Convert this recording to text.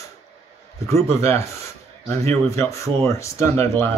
The group of F. And here we've got four standout lads.